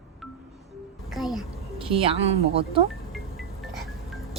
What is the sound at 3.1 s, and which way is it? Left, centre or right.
Music, centre.